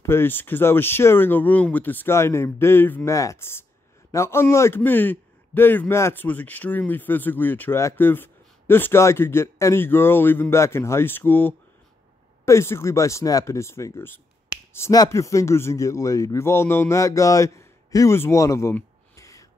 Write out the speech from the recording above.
Pace because I was sharing a room with this guy named Dave Matz. Now, unlike me, Dave Matz was extremely physically attractive. This guy could get any girl, even back in high school, basically by snapping his fingers. Snap your fingers and get laid. We've all known that guy. He was one of them.